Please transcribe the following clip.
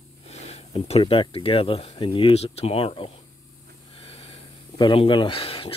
and put it back together and use it tomorrow. But I'm gonna